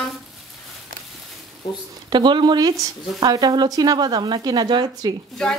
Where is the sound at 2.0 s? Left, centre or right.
Right.